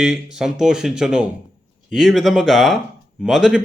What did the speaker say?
సంతోషించును. ఈ విధముగా మొదటి.